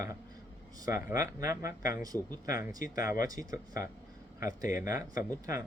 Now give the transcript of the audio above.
saraṇamakaṃsu buddhaṃ. Jitā vajirahatthena samuddaṃ